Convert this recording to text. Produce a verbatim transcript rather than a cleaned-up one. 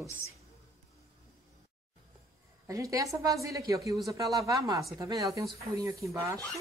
Doce. A gente tem essa vasilha aqui, ó, que usa pra lavar a massa, tá vendo? Ela tem uns furinhos aqui embaixo.